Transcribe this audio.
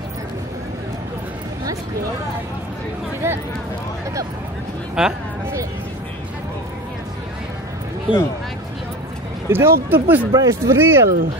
That's cool. See that? Look up. Huh? See it. Ooh. The octopus, bro, is real.